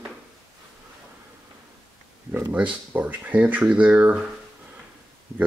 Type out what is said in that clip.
You got a nice large pantry there. You got